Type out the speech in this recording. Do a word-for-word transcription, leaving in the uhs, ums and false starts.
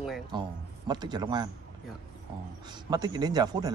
An. Ồ, mất tích ở Long An. Dạ. Ồ, mất tích đến giờ phút này.